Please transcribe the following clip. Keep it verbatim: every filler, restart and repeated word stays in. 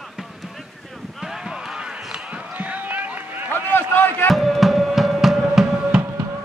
Kom ned og stå igen!